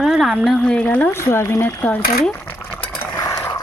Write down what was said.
রান্না হয়ে গেল সোয়াবিনের তরকারি।